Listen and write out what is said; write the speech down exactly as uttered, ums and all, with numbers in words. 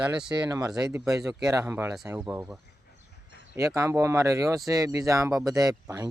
ચાલે છે અને અમારા જયદીપભાઈ જો કેરા સંભાળે છે ઊભા ઊભા. એક આંબો અમારે રહ્યો છે, બીજા આંબા બધા ભાંગી.